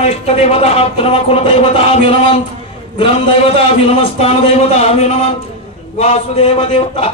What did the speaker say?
इष्टदेवताभ्यो नमः, कुलदैवताभ्यो नमः, ग्रामदैवताभ्यो नमः, स्थानदैवताभ्यो नमः, वासुदेव देवता.